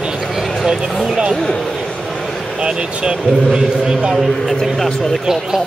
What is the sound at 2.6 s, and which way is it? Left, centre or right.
A man's voice, right.